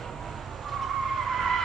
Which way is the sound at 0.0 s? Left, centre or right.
Centre.